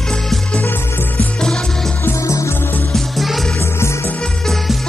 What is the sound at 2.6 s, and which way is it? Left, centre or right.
Music, left.